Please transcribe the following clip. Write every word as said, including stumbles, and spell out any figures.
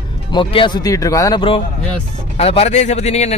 மொக்கையா சுத்திட்டு இருக்கோம். அதானே ப்ரோ? எஸ். அந்த பரதேச பத்தி நீங்க என்ன?